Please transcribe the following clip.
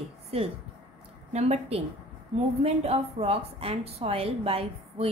Silt. Number 10. Movement of rocks and soil by wind.